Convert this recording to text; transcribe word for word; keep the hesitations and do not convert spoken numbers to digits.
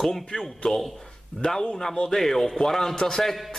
Compiuto da una Modeo quarantasette.